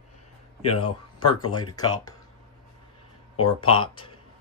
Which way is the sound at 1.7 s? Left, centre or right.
Centre.